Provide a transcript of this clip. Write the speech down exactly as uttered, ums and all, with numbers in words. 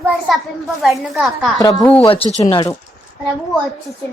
వాడు శపింపబడును గాక. ప్రభువు వచ్చుచున్నాడు. ప్రభువు వచ్చుచున్నాడు.